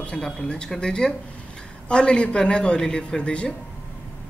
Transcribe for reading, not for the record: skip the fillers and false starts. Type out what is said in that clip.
Absent after lunch कर दीजिए। Early leave करना है तो अर्ली लीव कर दीजिए।